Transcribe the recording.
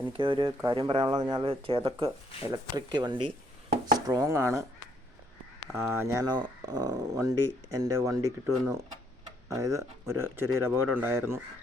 എനിക്കൊരു കാര്യം പറയാനുള്ളത് പറഞ്ഞാൽ ചേതക്ക് ഇലക്ട്രിക് വണ്ടി സ്ട്രോങ്ങാണ്. ഞാൻ എന്റെ വണ്ടി കിട്ടുമെന്ന്, അതായത് ഒരു ചെറിയൊരു അപകടം ഉണ്ടായിരുന്നു.